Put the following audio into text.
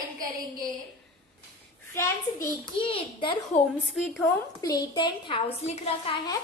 करेंगे। फ्रेंड्स देखिए इधर home sweet home play tent house लिख रखा है।